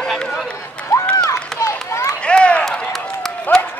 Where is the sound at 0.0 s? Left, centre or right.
Centre.